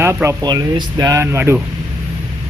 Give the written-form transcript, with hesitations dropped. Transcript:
Propolis, dan madu.